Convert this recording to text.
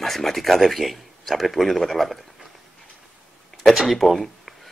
Μαθηματικά δεν βγαίνει. Θα πρέπει όλοι να το καταλάβετε. Έτσι λοιπόν,